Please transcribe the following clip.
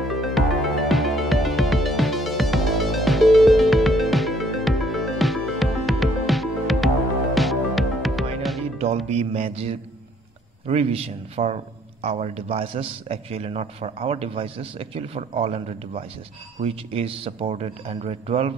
Finally, Dolby Magic revision for our devices, actually not for our devices, actually for all Android devices, which is supported Android 12.